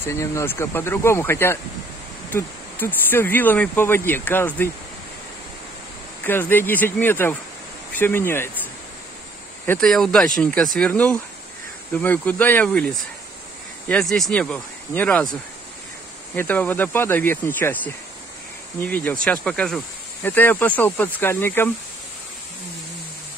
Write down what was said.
Все немножко по-другому, хотя тут все вилами по воде. Каждые 10 метров все меняется. Это я удачненько свернул. Думаю, куда я вылез? Я здесь не был ни разу. Этого водопада в верхней части не видел. Сейчас покажу. Это я пошел под скальником.